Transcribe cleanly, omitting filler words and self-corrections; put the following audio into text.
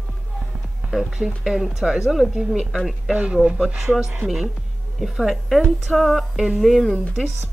and click enter. It's going to give me an error, but trust me, if I enter a name in this